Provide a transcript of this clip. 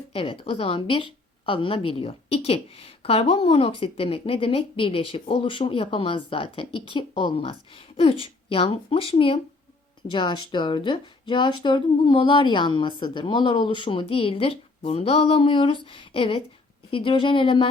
Evet, o zaman 1 alınabiliyor. 2. Karbon monoksit demek ne demek? Birleşik oluşum yapamaz zaten. 2 olmaz. 3. Yanmış mıyım? CH4'ü. CH4'ün bu molar yanmasıdır. Molar oluşumu değildir. Bunu da alamıyoruz. Evet. Hidrojen element.